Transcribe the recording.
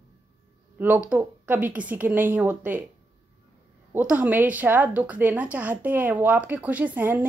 लोग तो कभी किसी के नहीं होते, वो तो हमेशा दुख देना चाहते हैं, वो आपकी खुशी सहन।